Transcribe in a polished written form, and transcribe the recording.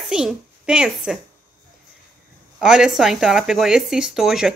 Assim, pensa. Olha só, então ela pegou esse estojo aqui.